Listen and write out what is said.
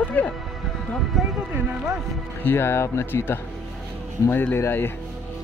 धक्का ही तो देना है बस। ये आया अपना चीता, मजे ले रहा है ये।